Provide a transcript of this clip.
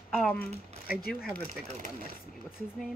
I do have a bigger one next to me. What's his name?